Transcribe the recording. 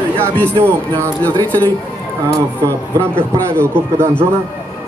Я объясню для зрителей в рамках правил Кубка Донжона.